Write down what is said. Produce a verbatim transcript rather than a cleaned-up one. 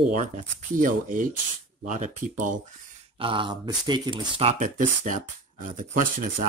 That's P O H. A lot of people uh, mistakenly stop at this step. Uh, the question is